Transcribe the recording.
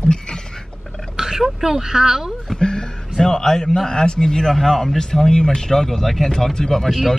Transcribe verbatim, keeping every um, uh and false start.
I don't know how. No, I'm not asking if you know how. I'm just telling you my struggles. I can't talk to you about my You struggles.